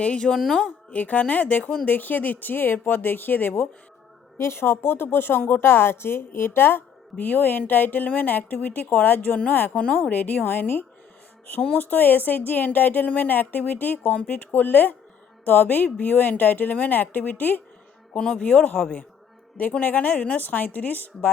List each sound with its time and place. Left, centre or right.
0.0 s a woman's voice: left
4.4 s a woman's voice: left
18.2 s speech: centre
19.8 s a woman's voice: left